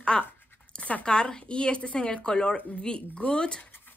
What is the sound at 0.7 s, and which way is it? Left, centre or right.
Speech, left.